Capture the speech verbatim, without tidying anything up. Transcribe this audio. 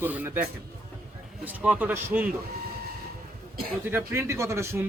করবেন না। দেখেন জাস্ট কতটা সুন্দর, প্রতিটা প্রিন্টই কতটা সুন্দর।